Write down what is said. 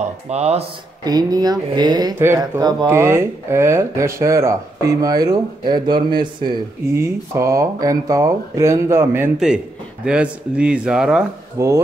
Mas tinha de Certo acabar. Que ele deixara primeiro adormecer e só então brandamente deslizara.